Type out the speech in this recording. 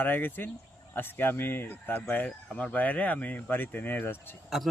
হারাই গেছেন। আজকে আমি তার বাইরে, আমার বাইরে আমি বাড়িতে নিয়ে যাচ্ছি।